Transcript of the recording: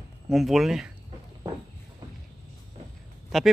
Ngumpulnya. Tapi